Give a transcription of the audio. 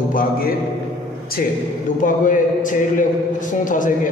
દુભાગે છે. દુભાગે છે એટલે શું થશે કે